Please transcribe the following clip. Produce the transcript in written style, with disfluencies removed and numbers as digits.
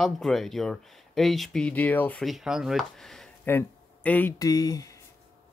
Upgrade your HP DL380.